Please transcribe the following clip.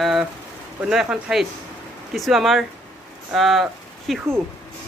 অন্য এখন ঠাইত কিছু আমাৰ শিশু।